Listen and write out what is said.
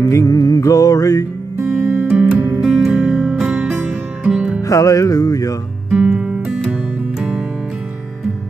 Singing glory, hallelujah.